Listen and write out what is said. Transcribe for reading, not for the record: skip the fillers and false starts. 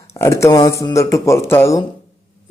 അടുത്ത മാസം തൊട്ട് പുറത്താകും.